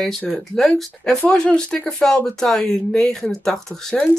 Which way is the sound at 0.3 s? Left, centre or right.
Centre.